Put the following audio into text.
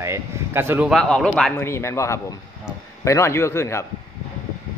ก็สรุปว่าออกโรงพยาบาลมื้อนี้แม่นบ่ครับผม ครับ ไปนอนอยู่คืนครับ